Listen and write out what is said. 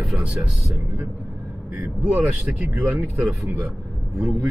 Diferansiyel sistemleri. Bu araçtaki güvenlik tarafında.